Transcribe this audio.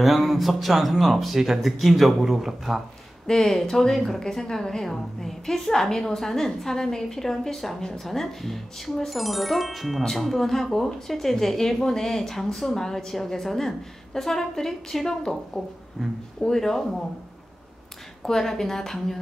영양 섭취와는 상관없이 그냥 느낌적으로 그렇다. 네, 저는 그렇게 생각을 해요. 네, 필수 아미노산은 사람에게 필요한 필수 아미노산은 식물성으로도 충분하다. 충분하고 실제 이제 일본의 장수 마을 지역에서는 사람들이 질병도 없고 오히려 뭐 고혈압이나 당뇨.